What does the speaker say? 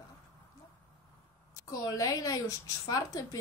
Kolejne już czwarte pytanie.